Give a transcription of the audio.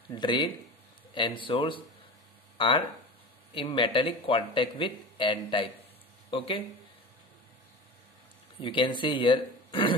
Drain and source are in metallic contact with N type. Okay, you can see here.